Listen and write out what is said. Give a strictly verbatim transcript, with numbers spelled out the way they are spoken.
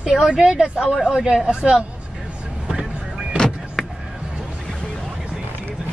The order, that's our order as well.